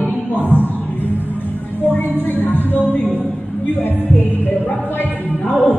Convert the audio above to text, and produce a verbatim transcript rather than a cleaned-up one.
For international news, U S K direct flight is now open.